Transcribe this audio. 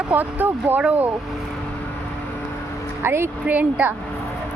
কত বড়। আর এই ক্রেনটা।